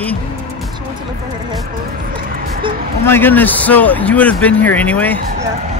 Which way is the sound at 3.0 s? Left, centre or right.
Centre.